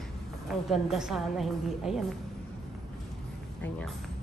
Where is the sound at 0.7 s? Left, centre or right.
Centre.